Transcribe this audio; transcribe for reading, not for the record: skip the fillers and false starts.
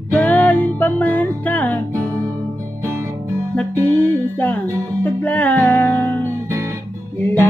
Gayon pa man sa akin, nag-iisang taglang.